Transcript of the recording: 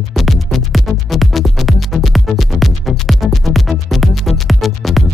(no speech)